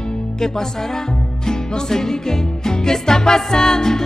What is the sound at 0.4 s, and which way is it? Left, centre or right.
Music, left.